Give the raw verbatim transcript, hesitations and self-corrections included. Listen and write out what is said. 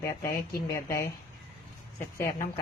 แบบใดกินแบบใด แซ่บๆนำกัน